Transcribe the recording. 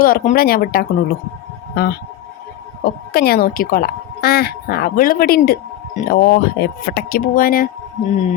തുറക്കുമ്പോഴേ ഞാൻ വിട്ടാക്കണുള്ളൂ. ആ, ഒക്കെ ഞാൻ നോക്കിക്കോളാം. ആ, അവളിവിടെ ഉണ്ട്. ഓ, എവിടേക്ക് പോവാനാ?